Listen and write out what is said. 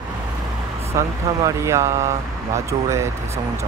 산타마리아 마조레 대성전.